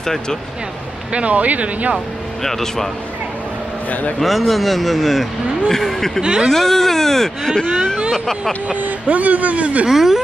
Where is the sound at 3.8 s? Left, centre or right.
Left.